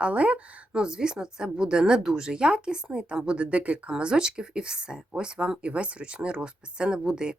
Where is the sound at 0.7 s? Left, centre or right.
Centre.